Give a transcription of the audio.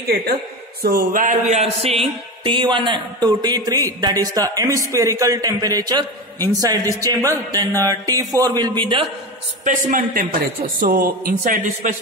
Indicator. So where we are seeing T1 to T3, that is the hemispherical temperature inside this chamber. Then T4 will be the specimen temperature. So inside this